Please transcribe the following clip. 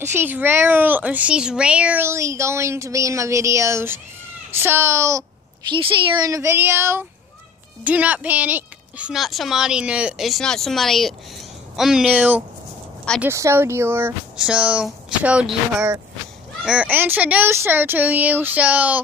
She's rarely going to be in my videos. So, if you see her in a video, do not panic. It's not somebody new. It's not somebody new. I just showed you her, so showed you her. Or introduced her to you, so.